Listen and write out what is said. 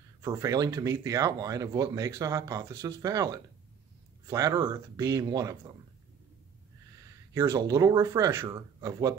For failing to meet the outline of what makes a hypothesis valid, flat Earth being one of them. Here's a little refresher of what